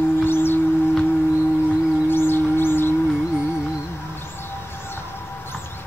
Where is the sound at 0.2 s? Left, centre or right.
Left.